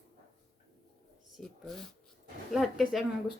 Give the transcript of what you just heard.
Zipper. Lahat kasi ang gusto.